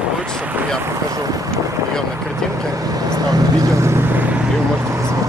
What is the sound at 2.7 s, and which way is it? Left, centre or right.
Vehicle, right.